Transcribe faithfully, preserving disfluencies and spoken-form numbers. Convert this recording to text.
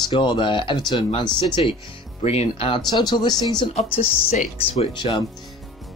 Score there. Everton, Man City, bringing our total this season up to six, which um,